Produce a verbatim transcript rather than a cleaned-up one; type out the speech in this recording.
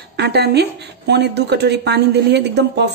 आटा में पौने दू कटोरी पानी देलियै, एकदम।